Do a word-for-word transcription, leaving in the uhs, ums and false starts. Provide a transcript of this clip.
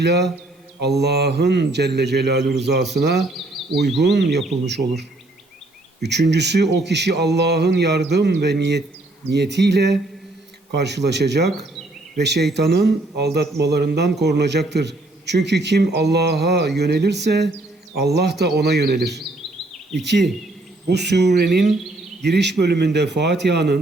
Allah'ın Celle Celaluhu rızasına uygun yapılmış olur. Üçüncüsü, o kişi Allah'ın yardım ve niyet, niyetiyle karşılaşacak ve şeytanın aldatmalarından korunacaktır. Çünkü kim Allah'a yönelirse Allah da ona yönelir. İki. Bu surenin giriş bölümünde Fatiha'nın